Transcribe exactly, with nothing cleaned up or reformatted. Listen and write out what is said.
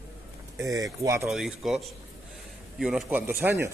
Eh, cuatro discos y unos cuantos años.